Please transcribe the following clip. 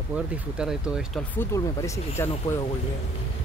Poder disfrutar de todo esto. Al fútbol me parece que ya no puedo volver.